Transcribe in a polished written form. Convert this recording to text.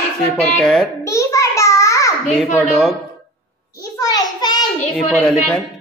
C for cat. D for dog. D for dog. E for elephant. E for elephant.